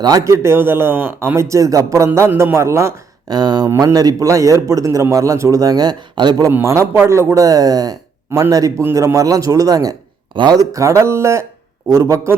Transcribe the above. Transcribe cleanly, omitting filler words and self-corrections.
Rocket ஏவுதளம் அமைச்சதுக்கு அப்புறம் தான் இந்த மாதிரிலாம் மண் அரிப்புலாம் ஏற்படுதுங்கிற மாதிரிலாம் சொல்லுதாங்க. அதே போல் மணப்பாடில் கூட மண் அரிப்புங்கிற மாதிரிலாம் சொல்லுதாங்க. அதாவது கடலில் ஒரு பக்கம்.